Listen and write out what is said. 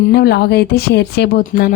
చిన్న వ్లాగ్ అయితే షేర్ చేయబోతున్నాను.